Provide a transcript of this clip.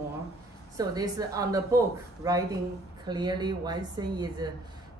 So this on the book, writing clearly one thing is.